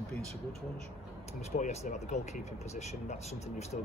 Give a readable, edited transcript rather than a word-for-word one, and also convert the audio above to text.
Being so good to us. And we spoke yesterday about the goalkeeping position. That's something you've still